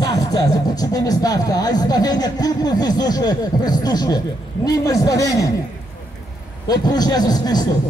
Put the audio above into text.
Zbawca, że potrzebujemy Zbawca, a zbawienie tylko w Jezusie Chrystusie. Nie ma zbawienia oprócz Jezus Chrystus.